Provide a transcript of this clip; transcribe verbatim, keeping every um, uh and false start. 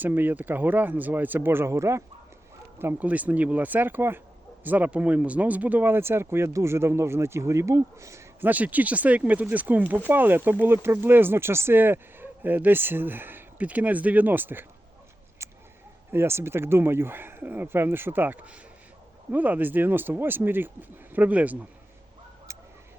Є така гора, називається Божа гора. Там колись на ній була церква. Зараз, по-моєму, знов збудували церкву. Я дуже давно вже на тій горі був. Значить, ті часи, як ми туди з кумом попали, то були приблизно часи е, десь під кінець дев'яностих. Я собі так думаю, е, певне, що так. Ну так, да, десь дев'яносто восьмий рік приблизно.